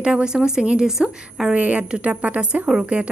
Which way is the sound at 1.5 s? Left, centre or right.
Right.